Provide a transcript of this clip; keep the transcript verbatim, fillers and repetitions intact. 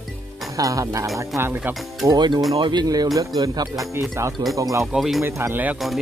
น่ารักมากเลยครับโอ้ยหนูน้อยวิ่งเร็วเหลือเกินครับลักกี้สาวสวยของเราก็วิ่งไม่ทันแล้วตอนนี้